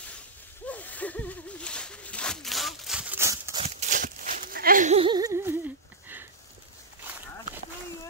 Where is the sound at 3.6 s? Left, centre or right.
Right; by 6.2 s centre.